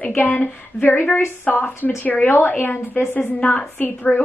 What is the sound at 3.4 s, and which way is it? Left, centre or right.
Speech, left.